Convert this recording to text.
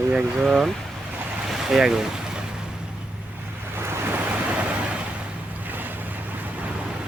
এই একজন, এই একজন।